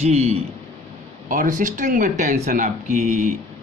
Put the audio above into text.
G, और इस string में टेंशन आपकी।